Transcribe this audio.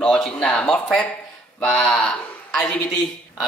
Đó chính là MOSFET và IGBT.